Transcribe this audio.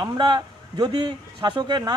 আমরা যদি শাসকের না।